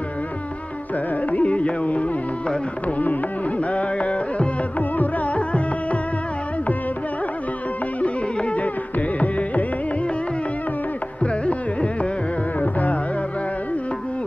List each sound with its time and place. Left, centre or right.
1.3 s carnatic music: left
3.0 s music: left
4.7 s music: left
8.0 s music: left
11.4 s carnatic music: left
12.5 s music: left